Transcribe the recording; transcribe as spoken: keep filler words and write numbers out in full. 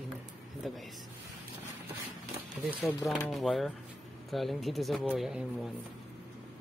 Ito guys. Ito yung sobrang wire galing dito sa Boya M one.